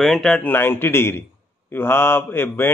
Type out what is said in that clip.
Bent at 90 degree. You have a bend.